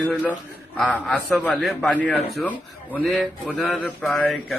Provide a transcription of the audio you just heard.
হইল আসব আলী বানিয়াচুং। উনি ওনার প্রায়।